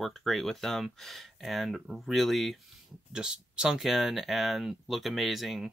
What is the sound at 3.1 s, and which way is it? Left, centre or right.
Speech, centre.